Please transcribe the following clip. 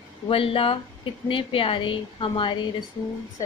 वल्लाह कितने प्यारे हमारे रसूल।